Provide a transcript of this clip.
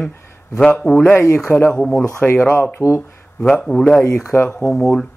və ulaika lehumul xeyratu və ulaika humul.